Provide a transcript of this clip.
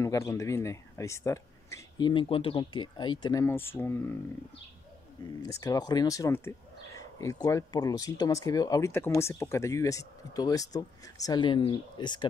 Lugar donde vine a visitar y me encuentro con que ahí tenemos un escarabajo rinoceronte, el cual por los síntomas que veo ahorita, como es época de lluvias y todo esto, salen